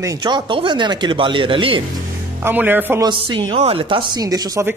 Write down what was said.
Ó, estão vendendo aquele baleiro ali? A mulher falou assim, olha, tá assim, deixa eu só ver.